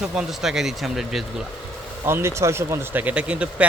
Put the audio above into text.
50 টাকায় দিচ্ছি আমরা ড্রেসগুলো, অনলি 650 টাকা। এটা কিন্তু।